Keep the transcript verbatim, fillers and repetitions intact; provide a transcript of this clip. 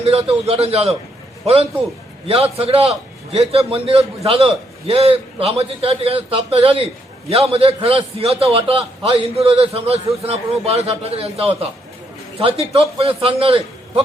मंदिराचं उद्घाटन झालं, परंतु या सगळ्या जे जे मंदिर झालं, जे रामाची त्या ठिकाणी स्थापना झाली, यामध्ये खरा सिंहाचा वाटा हा हिंदू हृदय सम्राट शिवसेना प्रमुख बाळासाहेब ठाकरे यांचा होता. छाती ठोकपणे सांगणारे.